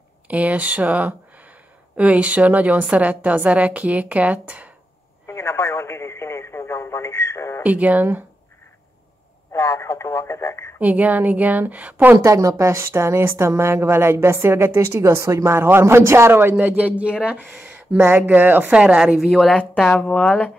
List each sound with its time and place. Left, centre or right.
0.3 s a woman's voice: right
5.2 s radio: left
7.6 s a woman's voice: right
9.5 s speech: left
10.8 s a woman's voice: right
12.2 s speech: right
15.5 s speech: right
15.8 s a man's voice: right
16.6 s a woman's voice: right
18.7 s a woman's voice: centre
19.1 s speech: centre
19.9 s speech: left